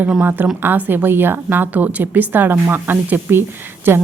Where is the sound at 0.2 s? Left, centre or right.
Right.